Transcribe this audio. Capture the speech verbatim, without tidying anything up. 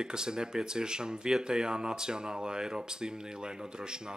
Kas ir nepieciešama vietējā, nacionālā, Eiropas līmenī, lai nodrošinātu.